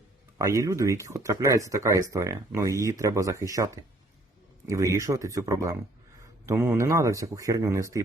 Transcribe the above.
А є люди, у яких от трапляється така історія. Ну, її треба захищати і вирішувати цю проблему. Тому не треба всяку херню нести.